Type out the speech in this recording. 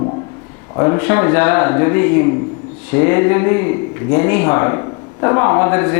অনেক সময় যারা যদি সে যদি জ্ঞানী হয়, তারপর আমাদের যে